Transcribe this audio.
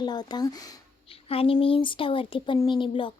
होता आणि मी इन्स्टावरती पण मिनी ब्लॉग.